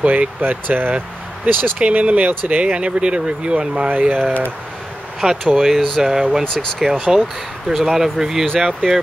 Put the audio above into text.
Quake, but this just came in the mail today. I never did a review on my Hot Toys 1/6 scale Hulk. There's a lot of reviews out there.